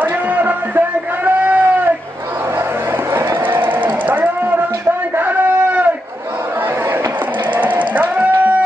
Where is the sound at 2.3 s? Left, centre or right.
Right.